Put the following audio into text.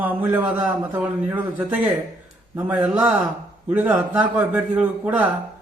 ಅಮೂಲ್ಯವಾದ ಮತಗಳನ್ನು ನೀಡೋದ್ರ ಜೊತೆಗೆ ನಮ್ಮ ಎಲ್ಲ ಉಳಿದ 14 ಅಭ್ಯರ್ಥಿಗಳಿಗೂ ಕೂಡ.